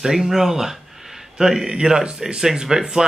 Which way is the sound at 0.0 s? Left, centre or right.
Centre.